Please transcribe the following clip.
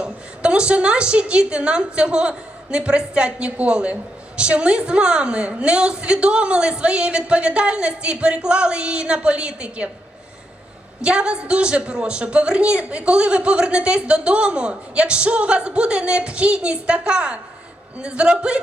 Тому що наші діти нам цього не простять ніколи. Що ми з вами не усвідомили своєї відповідальності і переклали її на політиків. Я вас дуже прошу, коли ви повернетесь додому, якщо у вас буде необхідність така зробити.